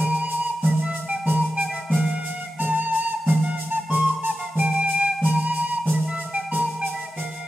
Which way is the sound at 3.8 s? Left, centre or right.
Centre.